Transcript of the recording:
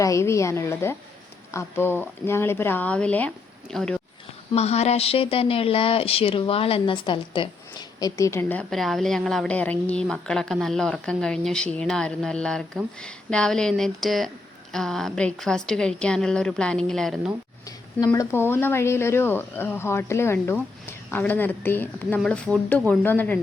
Drive ചെയ്യാനുള്ളത്. അപ്പോൾ ഞങ്ങളിപ്പോൾ രാവിലെ ഒരു മഹാരാഷ്ട്രയിൽ തന്നെയുള്ള ഷിർവാൾ എന്ന സ്ഥലത്ത് എത്തിയിട്ടുണ്ട്. അപ്പോൾ രാവിലെ ഞങ്ങൾ അവിടെ ഇറങ്ങി. മക്കളൊക്കെ നല്ല ഉറക്കം കഴിഞ്ഞു, ക്ഷീണമായിരുന്നു എല്ലാവർക്കും. രാവിലെ എഴുന്നേറ്റ് ബ്രേക്ക്ഫാസ്റ്റ് കഴിക്കാനുള്ള ഒരു പ്ലാനിങ്ങിലായിരുന്നു. നമ്മൾ പോകുന്ന വഴിയിലൊരു ഹോട്ടൽ കണ്ടു, അവിടെ നിർത്തി. അപ്പം നമ്മൾ ഫുഡ് കൊണ്ടുവന്നിട്ടുണ്ട്.